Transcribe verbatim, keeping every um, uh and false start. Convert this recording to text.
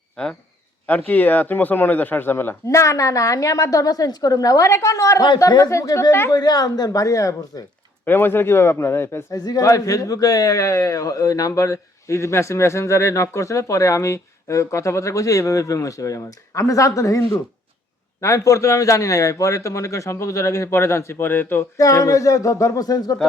হ্যাঁ, এখন কি আহ, তুমি মুসলমান হয়ে যাও, শেষ ঝামেলা। না না না, আমি আমার ধর্ম চেঞ্জ করুম না। ওরে কোন ওর ভাই ধর্ম চেঞ্জ করতে। ফেসবুকে প্রেম কইরা আনদেন বাড়ি আয়া পড়ছে। প্রেম হয়েছিল কিভাবে আপনার? এই ফেস- এই জিজ্ঞাসা ভাই ফেসবুকে ওই নাম্বার মেসেঞ্জারে নক করছিল, পরে আমি আহ, কথাবার্তা কইছি, এইভাবে প্রেম হয়েছে ভাই আমার। আপনি জানতেন হিন্দু? না, আমি প্রথমে আমি জানি না ভাই, পরে তো মনে করেন সম্পর্ক জোড়া গেছে, পরে জানছি, পরে তো। কেমন ওই যে ধ- ধর্ম চেঞ্জ করতে।